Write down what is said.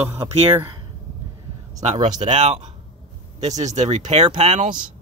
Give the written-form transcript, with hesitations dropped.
Up here, it's not rusted out. This is the repair panels.